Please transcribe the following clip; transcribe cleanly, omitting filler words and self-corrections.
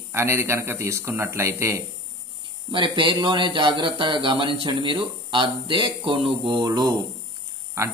అనేది కనుక తీసుకున్నట్లయితే మరి పేరులోనే జాగ్రత్తగా గమనించండి మీరు, అద్దె కొనుగోలు.